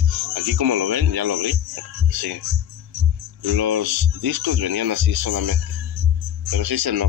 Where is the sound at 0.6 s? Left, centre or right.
Right.